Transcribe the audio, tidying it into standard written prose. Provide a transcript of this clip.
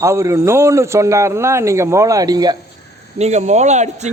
அவர் நோன்னு சொன்னார்னா நீங்கள் மோளம் அடிங்க. நீங்கள் மோளம் அடிச்சிங்க.